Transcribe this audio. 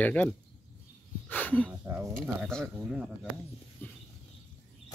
Agad. Sa ulo, nakita ko yung ulo nakaganon.